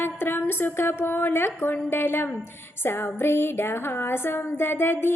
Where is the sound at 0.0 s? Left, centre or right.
Left.